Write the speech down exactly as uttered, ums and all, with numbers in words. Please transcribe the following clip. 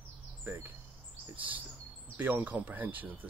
Big. It's beyond comprehension of the